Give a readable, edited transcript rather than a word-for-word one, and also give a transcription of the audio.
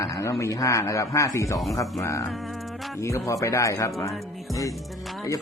ก็มี5นะครับ542ครับ นี้ก็พอไปได้ครับนี่